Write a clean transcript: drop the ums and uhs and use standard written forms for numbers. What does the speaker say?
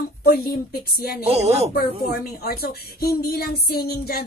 Olympics yan eh, mga performing arts. So, hindi lang singing dyan.